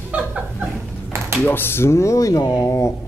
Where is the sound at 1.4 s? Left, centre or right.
Left.